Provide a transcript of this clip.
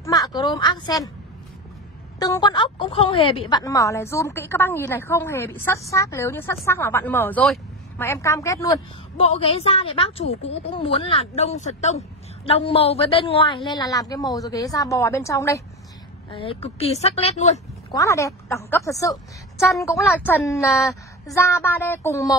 Mạ chrome accent. Từng con ốc cũng không hề bị vặn mở này, zoom kỹ các bác nhìn này, không hề bị sắt xác, nếu như sắt xác là vặn mở rồi. Mà em cam kết luôn. Bộ ghế da thì bác chủ cũ cũng muốn là đông sật tông, đồng màu với bên ngoài nên là làm cái màu ghế da bò bên trong đây. Đấy, cực kỳ sắc nét luôn, quá là đẹp, đẳng cấp thật sự. Trần cũng là trần da 3D cùng màu.